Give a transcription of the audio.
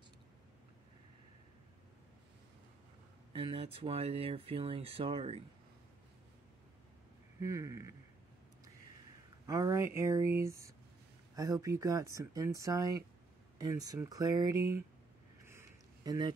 And that's why they're feeling sorry. Alright, Aries. I hope you got some insight and some clarity, and that